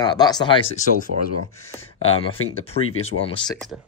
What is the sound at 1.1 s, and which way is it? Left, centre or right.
Speech, right.